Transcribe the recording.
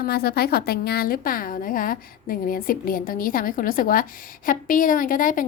มาเซอร์ไพรส์ขอแต่งงานหรือเปล่านะคะ1เหรียญ10เหรียญตรงนี้ทำให้คุณรู้สึกว่า happy แล้วมันก็ได้เป็น